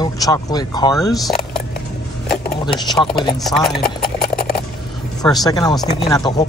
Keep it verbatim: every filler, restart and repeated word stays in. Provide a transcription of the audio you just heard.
Milk chocolate cars. Oh, there's chocolate inside. For a second, I was thinking that the whole